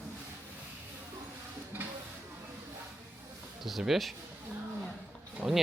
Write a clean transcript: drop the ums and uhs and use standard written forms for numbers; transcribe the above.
To zrobiłeś? Nie. O nie.